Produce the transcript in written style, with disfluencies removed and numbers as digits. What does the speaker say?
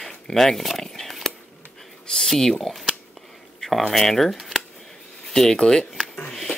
Magnemite, Seal, Charmander, Diglett.